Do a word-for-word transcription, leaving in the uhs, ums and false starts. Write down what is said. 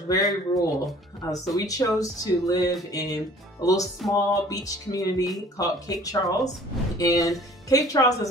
Very rural. Uh, so we chose to live in a little small beach community called Cape Charles. And Cape Charles is